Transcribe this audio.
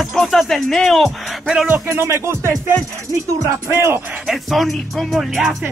Cosas del Neo, pero lo que no me gusta es él ni tu rapeo. El Sonic, ¿cómo le hace?